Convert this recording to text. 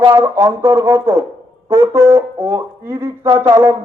অন্তর্গত টোটো ও ই রিক্সা চালক।